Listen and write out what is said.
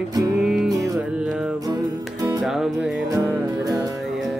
Kevalam Ram Narayan.